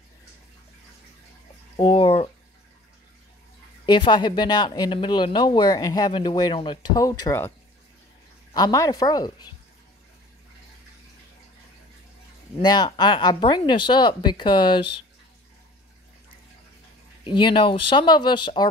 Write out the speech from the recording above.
Or if I had been out in the middle of nowhere and having to wait on a tow truck, I might have froze. Now, I bring this up because, you know, some of us are